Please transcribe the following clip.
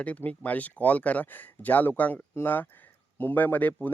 तुम्ही माझ्याशी कॉल करा. ज्या लोकांना मुंबईमध्ये, पुणे.